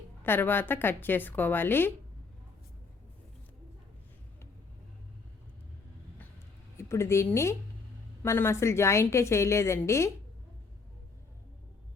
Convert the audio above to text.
తర్వాత కట్ చేసుకోవాలి. ఇప్పుడు దీన్ని మనం అసలు జాయింటే చేయలేదండి.